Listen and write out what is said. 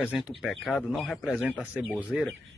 Representa o pecado, não representa a ceboseira.